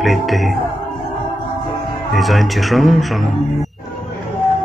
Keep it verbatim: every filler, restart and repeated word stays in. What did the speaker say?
Plate te hi design chi hrang hrang.